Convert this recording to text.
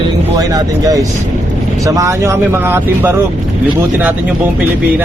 Buhay natin, guys. Samahan nyo kami, mga katimbarog. Libutin natin yung buong Pilipinas.